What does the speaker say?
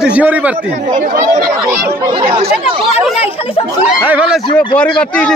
জীয়ৰী পাৰ্টি, এইফালে বোৱাৰী পাৰ্টি।